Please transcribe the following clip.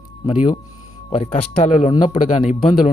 మరియు వారి కష్టాలలో ఉన్నప్పుడు కానీ, ఇబ్బందులు.